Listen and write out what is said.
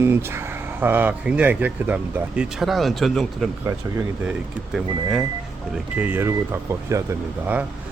차 굉장히 깨끗합니다. 이 차량은 전동 트렁크가 적용이 되어 있기 때문에 이렇게 열고 닫고 해야 됩니다.